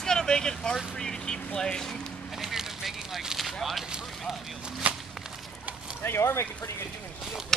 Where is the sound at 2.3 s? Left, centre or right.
Centre.